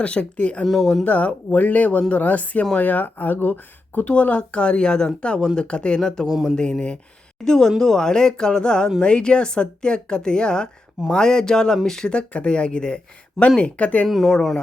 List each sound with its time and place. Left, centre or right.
0.0 s speech: left
0.6 s speech: centre
1.0 s speech: left
6.3 s a sound: centre
6.6 s speech: centre
14.1 s speech: centre